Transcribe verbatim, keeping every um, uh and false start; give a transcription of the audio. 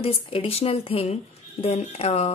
This additional thing, then uh,